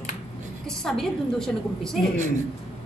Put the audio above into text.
Kasi sabi niya, doon daw siya nag-umpisa eh.